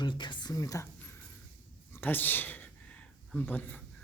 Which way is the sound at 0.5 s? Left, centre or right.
Left.